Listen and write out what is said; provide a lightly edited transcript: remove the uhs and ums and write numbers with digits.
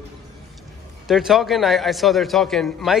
They're talking, I saw they're talking. Mike.